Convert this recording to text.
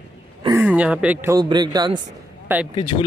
यहाँ पे एक ठो break dance type के झूला।